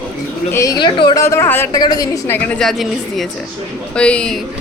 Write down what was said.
এইগুলো টোটাল তোমার 1000 টাকারও জিনিস না, এখানে যা জিনিস দিয়েছে ওই।